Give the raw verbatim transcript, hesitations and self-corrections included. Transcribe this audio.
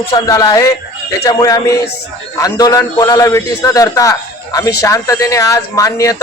नुकसान झालं आहे. त्याच्यामुळे आम्ही आंदोलन कोणाला वेठीस न धरता आम्ही शांततेने आज माननीय.